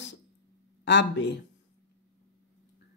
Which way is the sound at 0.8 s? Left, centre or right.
Left.